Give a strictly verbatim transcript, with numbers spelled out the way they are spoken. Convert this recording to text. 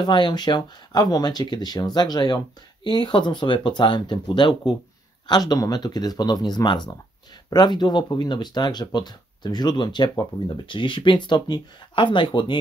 Się, a w momencie, kiedy się zagrzeją i chodzą sobie po całym tym pudełku, aż do momentu, kiedy ponownie zmarzną. Prawidłowo powinno być tak, że pod tym źródłem ciepła powinno być trzydzieści pięć stopni, a w najchłodniejszym